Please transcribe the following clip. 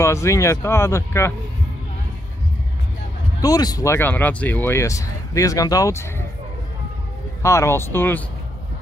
Ziņa ir tāda, ka turistu laikam ir atdzīvojies diezgan daudz ārvalstu turistu.